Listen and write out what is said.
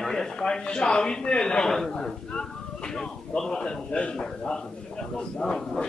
Fajnie. Strzał i tyle. Dobrze ten uderzył.